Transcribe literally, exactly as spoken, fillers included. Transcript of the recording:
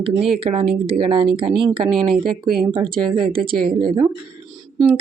ఉంటుంది ఎక్కడానికి దిగడానికి అని. ఇంకా నేనైతే ఎక్కువ ఏం పర్చేస్ అయితే చేయలేదు. ఇంకా.